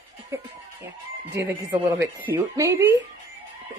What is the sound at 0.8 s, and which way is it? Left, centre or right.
Speech, centre.